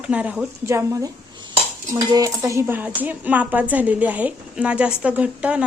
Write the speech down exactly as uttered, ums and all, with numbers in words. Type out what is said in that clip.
टाकणार आहोत, ज्यामध्ये म्हणजे आता ही भाजी मापात झालेली आहे, ना जास्त घट्ट ना.